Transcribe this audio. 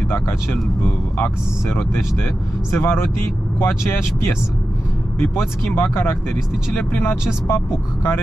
Dacă acel ax se rotește, se va roti cu aceeași piesă. Îi poți schimba caracteristicile prin acest papuc, care